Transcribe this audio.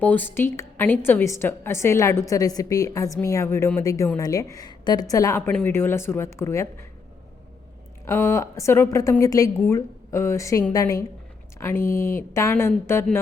पौष्टिक आणि चविष्ट असे लाडूचं रेसिपी आज मी या व्हिडिओमध्ये घेऊन आले आहे. तर चला आपण व्हिडिओला सुरुवात करूयात. सर्वप्रथम घेतले गूळ, शेंगदाणे आणि त्यानंतर.